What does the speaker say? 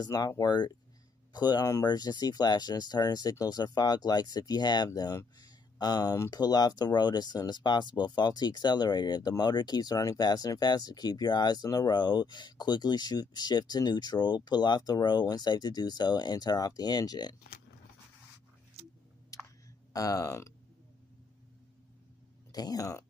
Not work, put on emergency flashers, turn signals, or fog lights if you have them. Pull off the road as soon as possible. Faulty accelerator. If the motor keeps running faster and faster, keep your eyes on the road. Quickly shift to neutral. Pull off the road when safe to do so, and turn off the engine. Damn.